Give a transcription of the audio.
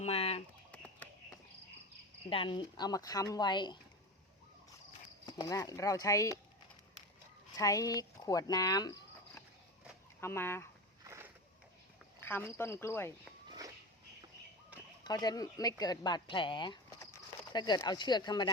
มา ดันเอามาค้ำไว้ เห็นไหมเราใช้ขวดน้ำ เอามา ค้ำต้นกล้วย เขาจะไม่เกิดบาดแผล ถ้าเกิดเอาเชือกธรรมดา